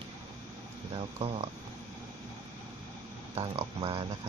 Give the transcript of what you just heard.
แล้วก็ ตั้งออกมานะครั